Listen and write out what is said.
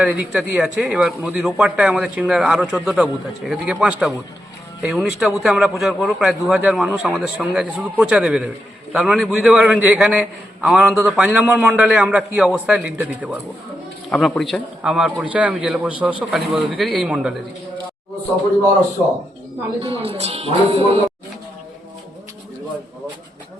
এদিকটাতেই আছে। এবার নদীর ওপারটায় আমাদের চিংড়ার আরও 14টা বুথ আছে, এদিকে 5টা বুথ। এই 19টা বুথে আমরা প্রচার করবো। প্রায় 2000 মানুষ আমাদের সঙ্গে আছে, শুধু প্রচারে বেরোবে। তার মানে বুঝতে পারবেন যে এখানে আমার অন্তত 5 নম্বর মণ্ডলে আমরা কি অবস্থায় লিডটা দিতে পারবো। আপনার পরিচয়? আমার পরিচয়, আমি জেলা পরিষদ সদস্য কালীপদ অধিকারী, এই মণ্ডলেরই। সপরিবারস্য মালতী মণ্ডল।